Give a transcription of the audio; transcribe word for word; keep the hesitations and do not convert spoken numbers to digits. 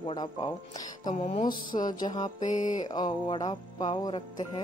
वड़ा पाव। तो मोमोज जहाँ पे वड़ा पाव रखते हैं।